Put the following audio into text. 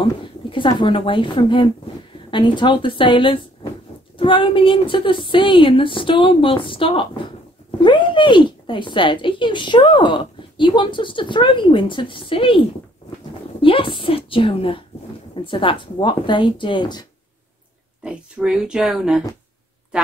Because I've run away from him. And he told the sailors, "Throw me into the sea and the storm will stop." "Really?" they said. "Are you sure you want us to throw you into the sea?" "Yes," said Jonah. And so that's what they did. They threw Jonah.